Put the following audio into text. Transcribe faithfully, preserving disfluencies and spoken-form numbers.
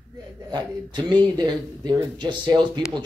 To me, they're, they're just salespeople.